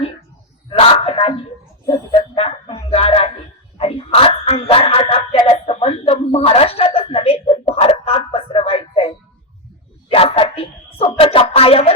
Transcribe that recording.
राख नाही, धगधगता अंगार आहे. आणि हाच अंगार आज आपल्याला संबंध महाराष्ट्रातच नव्हे तर भारतात पसरवायचा आहे. त्यासाठी स्वतःच्या पायावर.